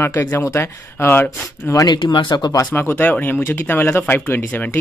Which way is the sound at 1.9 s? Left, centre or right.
Left.